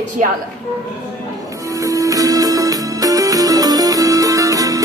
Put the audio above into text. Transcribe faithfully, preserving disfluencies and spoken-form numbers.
Specială.